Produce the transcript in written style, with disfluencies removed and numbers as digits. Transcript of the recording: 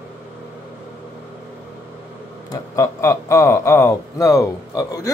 Oh, no.